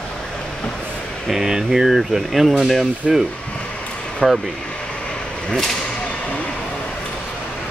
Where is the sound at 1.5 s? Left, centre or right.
Centre.